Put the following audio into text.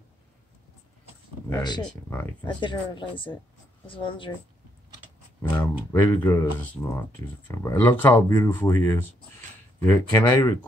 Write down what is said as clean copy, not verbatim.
Yeah, you see, now you can see. I didn't realize it. I was wondering. Yeah, baby girl is not. But look how beautiful he is. Yeah, can I record?